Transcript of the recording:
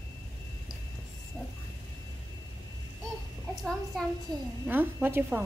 So, I found something. Huh? What you found?